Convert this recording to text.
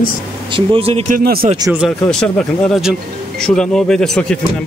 Şimdi bu özellikleri nasıl açıyoruz arkadaşlar? Bakın aracın şuradan OBD soketinden.